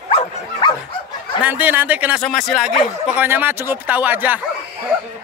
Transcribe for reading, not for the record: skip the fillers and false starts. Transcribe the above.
Nanti kena somasi lagi. Pokoknya mah cukup tahu aja.